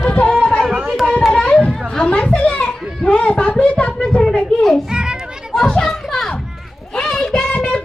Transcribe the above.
ছেলেরা বাইরে কি করে বেড়ায়? আমার ছেলে? হ্যাঁ, বাবলুই তো আপনার ছেলে নাকি? অসম্ভব! এই গ্রামে।